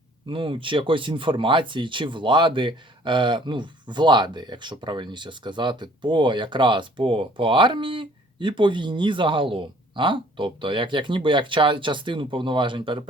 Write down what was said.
ну, чи якоїсь інформації, чи влади, ну, влади, якщо правильніше сказати, якраз по армії і по війні загалом. А? Тобто, як ніби як частину повноважень.